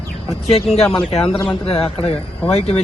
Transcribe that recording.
ప్రత్యేకంగా మన కేంద్ర మంత్రి అక్కడ కువైట్.